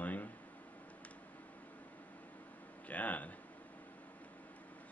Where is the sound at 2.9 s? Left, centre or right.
Left.